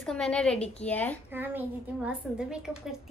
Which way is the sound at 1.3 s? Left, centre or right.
Centre.